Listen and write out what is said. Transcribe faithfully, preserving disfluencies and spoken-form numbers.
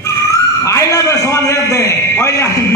ଆଇଲା ବେ ସମାନ ଦେ କହିଲା।